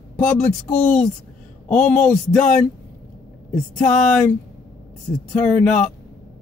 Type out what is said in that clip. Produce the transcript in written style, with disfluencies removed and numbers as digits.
Public schools almost done. It's time to turn up.